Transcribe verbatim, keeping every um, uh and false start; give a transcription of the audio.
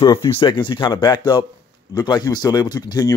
For a few seconds, he kind of backed up, looked like he was still able to continue.